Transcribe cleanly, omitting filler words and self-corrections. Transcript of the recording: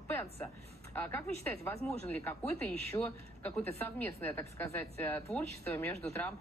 Пенса. А как вы считаете, возможно ли какое-то совместное, так сказать, творчество между Трампом